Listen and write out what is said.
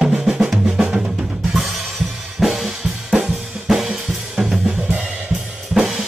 (no speech)